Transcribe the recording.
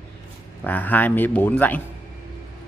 Và 24 rãnh.